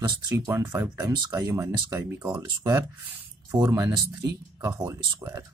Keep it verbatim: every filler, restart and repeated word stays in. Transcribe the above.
Plus three point five times chi A minus chi B का whole square, four minus three का whole square.